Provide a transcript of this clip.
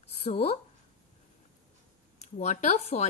So, water